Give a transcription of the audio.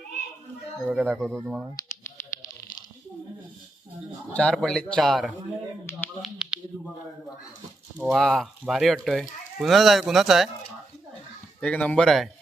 हे बघा, दाखवतो तुम्हाला. चार पडले, चार. वा, भारी वाटतोय. कुणाचा आहे? कुणाचा आहे? एक नंबर आहे.